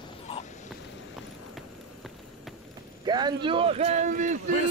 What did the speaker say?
Канджохан.